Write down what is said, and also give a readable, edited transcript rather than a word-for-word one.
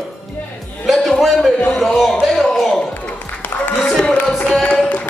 Let the women do the oracle. They the oracles. You see what I'm saying?